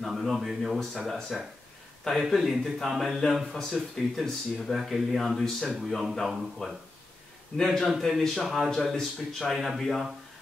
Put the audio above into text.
Nagħmilhom jien jew issa daqshekk. Tajjeb illi inti tagħmel l-enfasi ftit 'il sieħbek illi għandu jsegwihom dawn ukoll. Nerġa' ntenni xi ħaġa li spiċċajna biha.